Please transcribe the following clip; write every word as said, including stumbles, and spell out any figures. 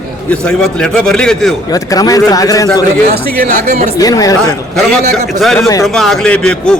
ಈ ಸ ಇವತ್ತು ಲೆಟರ್ ಬರ್ಲಿಕ್ಕೆ. ಇವತ್ತು ಕ್ರಮ ಏನು ಸರ್? ಆಗ್ರಹ ಏನು? ಏನು ಹೇಳ್ತೀರಿ? ಕ್ರಮ ಸರ್, ಇದು ಕ್ರಮ ಆಗಲೇಬೇಕು.